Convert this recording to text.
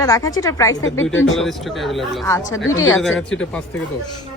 দেখাচ্ছি, এটার প্রাইস থাকবে 300। দুইটা colour stock available আছে। আচ্ছা, দুইটাই আছে। দেখাচ্ছি এটা 5 থেকে 10।